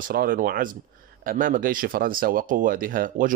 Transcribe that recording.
إصرار وعزم أمام جيش فرنسا وقوادها.